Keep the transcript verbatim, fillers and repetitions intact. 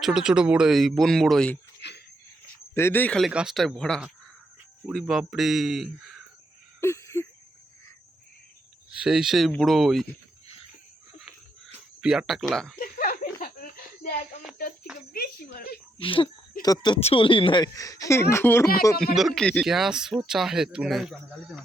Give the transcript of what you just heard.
ছোট ছোট বড়ই, বন বড়ই। এই দেই খালি গাছটায় ভরা। উরি বাপরে, সেই সেই বড়ই, পিয়া টাকলা। দেখ, আমি তোর থেকে বেশি বড়। তোর তো চুলই নাই, গুড় বন্ধ কি क्या सोचा है तूने?